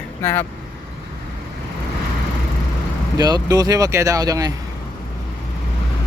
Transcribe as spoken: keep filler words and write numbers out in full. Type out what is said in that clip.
นะครับ เดี๋ยวดูซิว่าแกจะเอายังไง